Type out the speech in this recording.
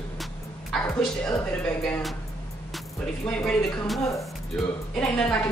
I could push the elevator back down, but if you ain't ready to come up, it ain't nothing I can